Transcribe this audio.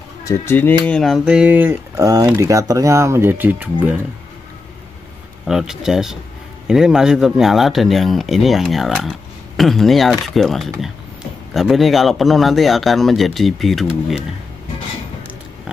Jadi ini nanti indikatornya menjadi dua kalau dicas. Ini masih tetap nyala dan yang ini yang nyala. Ini nyala juga maksudnya. Tapi ini kalau penuh nanti akan menjadi biru ya.